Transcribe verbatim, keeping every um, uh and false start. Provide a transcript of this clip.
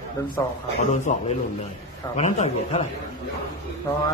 โดนศอกครับ พอโดนศอกเลยหล่นเลย ครับ วันนั้นต่อยเวทเท่าไหร่ ร้อย